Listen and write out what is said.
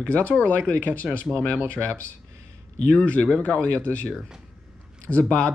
Because that's what we're likely to catch in our small mammal traps. Usually, we haven't caught one yet this year. There's a